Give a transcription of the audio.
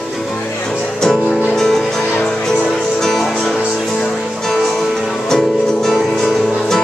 (no speech)